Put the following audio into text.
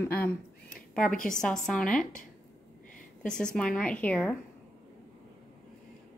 Barbecue sauce on it. This is mine right here.